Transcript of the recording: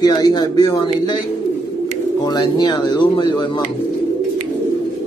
Hija del viejo Anisley con la etnia de Dusmer y Hermano.